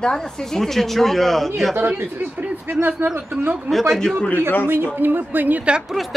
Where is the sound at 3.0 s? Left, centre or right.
Right.